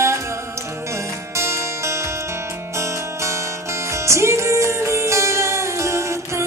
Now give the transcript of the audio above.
지금이라도.